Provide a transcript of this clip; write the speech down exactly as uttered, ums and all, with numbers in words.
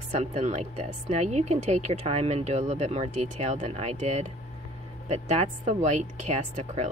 Something like this. Now you can take your time and do a little bit more detail than I did, but that's the white cast acrylic.